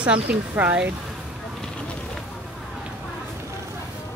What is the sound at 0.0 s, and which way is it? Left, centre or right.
Speech, centre.